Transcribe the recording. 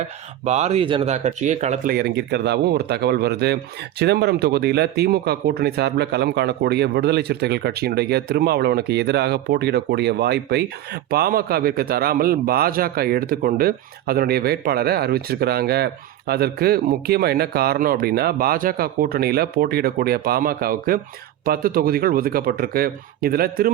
பாரதிய ஜனதா கட்சியே களத்தில் இறங்கியிருக்கிறதாவும் ஒரு தகவல் வருது. சிதம்பரம் தொகுதியில் திமுக கூட்டணி சார்பில் களம் காணக்கூடிய விடுதலை சிறுத்தைகள் கட்சியினுடைய திருமாவளவனுக்கு எதிராக போட்டியிடக்கூடிய வாய்ப்பை பாமகவிற்கு தராமல் பாஜக எடுத்துக்கொண்டு அதனுடைய வேட்பாளரை அறிவிச்சிருக்கிறாங்க. அதற்கு முக்கியமாக என்ன காரணம் அப்படின்னா, பாஜக கூட்டணியில் போட்டியிடக்கூடிய பாமகவுக்கு 10 தொகுதிகள் ஒதுக்கப்பட்டிருக்கு. இதில்